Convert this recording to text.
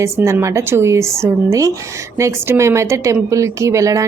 చేసింది అనమాట, చూపిస్తుంది. నెక్స్ట్ మేమైతే టెంపుల్కి వెళ్ళడానికి.